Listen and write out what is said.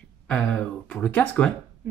Pour le casque, ouais.